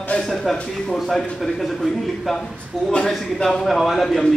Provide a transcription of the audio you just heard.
ऐसे तहकीक और साइंटिफिक तरीके से कोई नहीं लिखता। उमूमन ऐसी किताबों में हवाला भी हम नहीं।